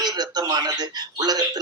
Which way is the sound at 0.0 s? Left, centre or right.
Right.